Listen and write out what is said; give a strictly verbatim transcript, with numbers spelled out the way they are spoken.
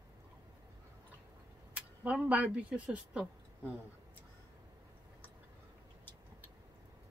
Parang barbecue sauce to. Mm.